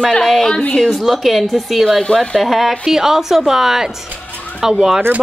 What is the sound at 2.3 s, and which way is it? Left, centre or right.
A woman's voice, centre.